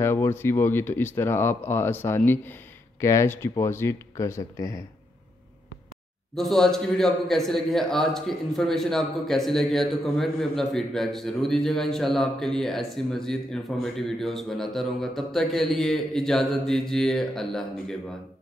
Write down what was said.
है वो रिसीव होगी। तो इस तरह आप आसानी कैश डिपॉजिट कर सकते हैं। दोस्तों आज की वीडियो आपको कैसी लगी है, आज की इन्फॉर्मेशन आपको कैसी लगी है, तो कमेंट में अपना फीडबैक ज़रूर दीजिएगा। इंशाल्लाह आपके लिए ऐसी मज़ीद इन्फॉर्मेटिव वीडियोस बनाता रहूँगा। तब तक के लिए इजाज़त दीजिए, अल्लाह निगहबान।